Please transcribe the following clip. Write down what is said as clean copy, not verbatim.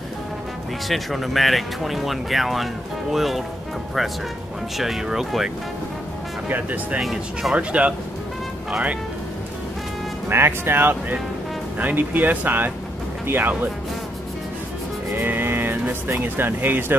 The Central Pneumatic 21-gallon oil compressor. Let me show you real quick. I've got this thing, it's charged up, all right, maxed out at 90 PSI at the outlet, and this thing is done hazed.